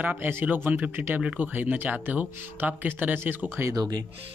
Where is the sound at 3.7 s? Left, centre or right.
Right.